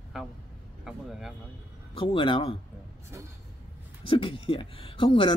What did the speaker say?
Không, không có người nào nói. Không có người nào đâu. Sao kỳ vậy? Không người nào.